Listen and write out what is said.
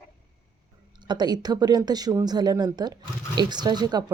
आता इथंपर्यंत शिवून झाल्यानंतर एक्स्ट्रा जे कापड.